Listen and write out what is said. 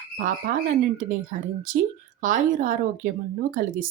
పాపాలన్నింటినీ హరించి ఆయురారోగ్యములను కలిగిస్తుంది.